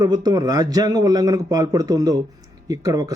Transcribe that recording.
ప్రభుత్వం రాజ్యాంగ ఉల్లంఘనకు పాల్పడుతుందో ఇక్కడ ఒక